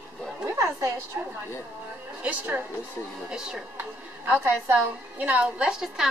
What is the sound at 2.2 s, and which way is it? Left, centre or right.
Speech, right.